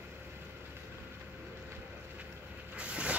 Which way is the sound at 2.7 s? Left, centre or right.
Centre.